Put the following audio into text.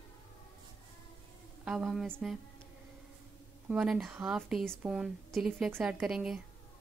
अब हम इसमें 1.5 teaspoon chilli flakes add करेंगे।